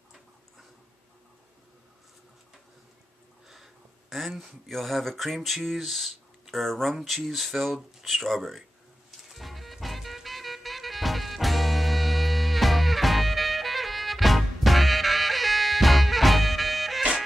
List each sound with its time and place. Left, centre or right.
3.4 s a sound: centre
4.4 s speech: centre
9.3 s music: centre